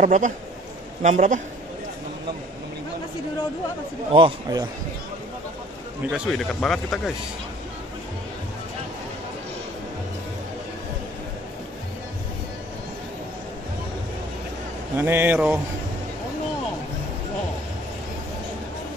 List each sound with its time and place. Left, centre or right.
0.0 s a man's voice: right
4.1 s a man's voice: centre
6.0 s speech: centre
15.0 s speech: centre